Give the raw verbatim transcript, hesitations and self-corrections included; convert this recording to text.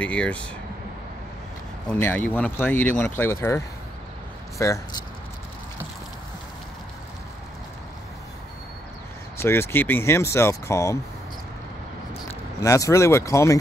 Ears. Oh, now you wanna play? You didn't wanna play with her? Fair. So he was keeping himself calm. And that's really what calming